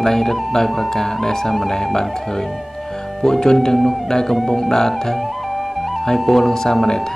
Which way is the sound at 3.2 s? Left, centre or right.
Centre.